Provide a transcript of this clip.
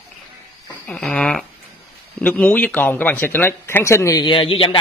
Nước muối với cồn các bạn xịt cho nó kháng sinh thì với giảm đau.